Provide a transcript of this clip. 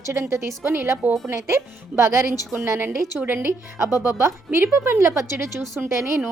పచ్చడంతా తీసుకొని ఇలా పోపునైతే బగారించుకున్నానండి. చూడండి, అబ్బబ్బబ్బా, మిరప పండ్ల పచ్చడి చూస్తుంటేనే.